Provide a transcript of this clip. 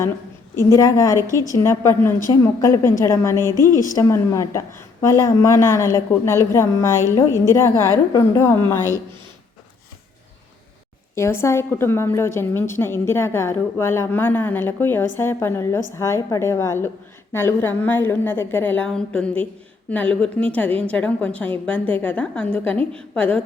ఇందిరా గారికి చిన్నప్పటి నుంచే మొక్కలు పెంచడం అనేది ఇష్టం అన్నమాట. వాళ్ళ అమ్మా నాన్నలకు నలుగురు అమ్మాయిల్లో ఇందిరా గారు రెండో అమ్మాయి. వ్యవసాయ కుటుంబంలో జన్మించిన ఇందిరా గారు వాళ్ళ అమ్మా నాన్నలకు వ్యవసాయ పనుల్లో సహాయపడేవాళ్ళు. నలుగురు అమ్మాయిలు ఉన్న దగ్గర ఎలా ఉంటుంది, నలుగురిని చదివించడం కొంచెం ఇబ్బందే కదా. అందుకని 10వ.